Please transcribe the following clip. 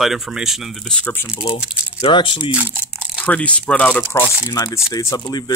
Information in the description below. They're actually pretty spread out across the United States. I believe